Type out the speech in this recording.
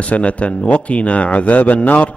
حسنة وقنا عذاب النار.